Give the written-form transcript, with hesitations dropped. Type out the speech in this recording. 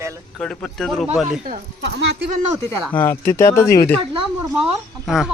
कढीपत्त्याच रोप आले. माती पण नव्हती त्याला. हा, ते त्यातच येऊ दे. पडलं मुरमावर. हा.